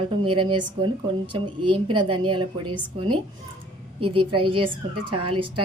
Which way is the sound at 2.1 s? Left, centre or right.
Centre.